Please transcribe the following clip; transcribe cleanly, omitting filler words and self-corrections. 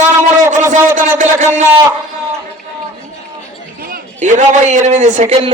స్థానంలో కొనసాగుతున్న ఎద్దుల కన్నా 28 సెకండ్లు.